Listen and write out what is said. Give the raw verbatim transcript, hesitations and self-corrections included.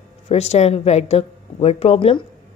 First I have write the word problem.